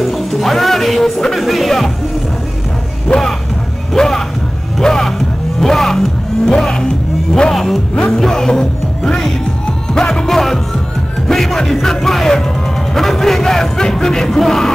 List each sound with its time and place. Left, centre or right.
0.0 s speech: centre
3.1 s speech: left
3.9 s a sound: centre
4.7 s music: centre
12.9 s speech: centre